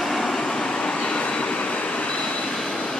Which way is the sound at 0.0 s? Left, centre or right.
Centre.